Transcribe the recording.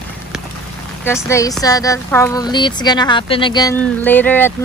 Because they said that probably it's gonna happen again later at